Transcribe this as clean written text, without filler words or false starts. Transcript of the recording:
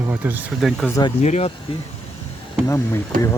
Давайте швиденько задній ряд і на мийку його.